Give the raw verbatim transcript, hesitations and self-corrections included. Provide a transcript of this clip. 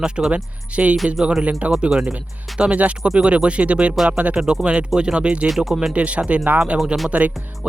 নষ্ট করবেন, সেই ফেসবুক অ্যাকাউন্টের লিঙ্কটা কপি করে নেবেন। তো আমি জাস্ট কপি করে বসিয়ে দেবো। এরপর আপনাদের একটা ডকুমেন্টের প্রয়োজন হবে, যে ডকুমেন্টের সাথে নাম এবং জন্ম তারিখ।